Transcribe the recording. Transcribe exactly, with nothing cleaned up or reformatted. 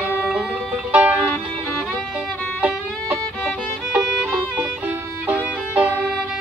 (no speech)